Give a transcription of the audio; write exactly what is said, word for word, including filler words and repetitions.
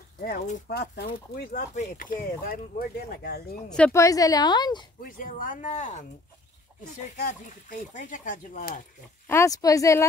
É, o patão eu pus lá, porque vai mordendo a galinha. Você pôs ele aonde? Pus ele lá na... no cercadinho que tem em frente à casa de lata. Ah, você pôs ele lá.